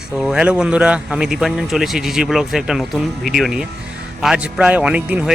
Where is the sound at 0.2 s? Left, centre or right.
Centre.